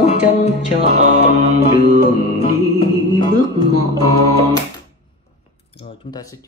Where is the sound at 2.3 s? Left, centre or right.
Left.